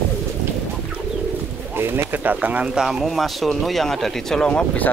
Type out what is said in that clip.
Ini kedatangan tamu Mas Sunu yang ada di Cilongok, bisa